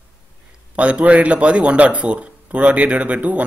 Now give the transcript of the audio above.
அது 2.8 பாதி 1.4, 2.8 divided by 2.